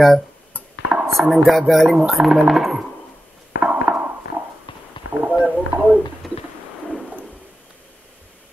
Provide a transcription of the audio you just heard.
Saan nanggagaling mga animal nito eh.